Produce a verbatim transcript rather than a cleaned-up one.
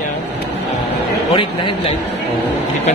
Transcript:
Niya. Uh, orig na headlight. Hindi pa.